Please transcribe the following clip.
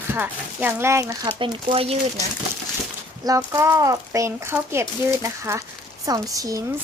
ค่ะ อย่างแรกนะคะเป็นกล้วยยืดนะ แล้วก็เป็นข้าวเกรียบยืดนะคะ2ชิ้น